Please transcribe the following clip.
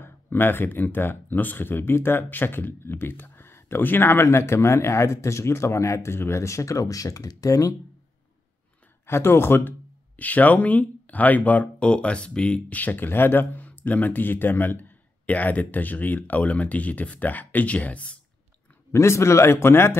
ماخذ انت نسخة البيتا بشكل البيتا. لو جينا عملنا كمان إعادة تشغيل، طبعا إعادة تشغيل بهذا الشكل أو بالشكل الثاني، هتاخد شاومي HyperOS بالشكل هذا لما تيجي تعمل إعادة تشغيل أو لما تيجي تفتح الجهاز. بالنسبة للأيقونات.